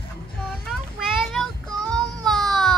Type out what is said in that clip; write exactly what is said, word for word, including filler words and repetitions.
No, no puedo como.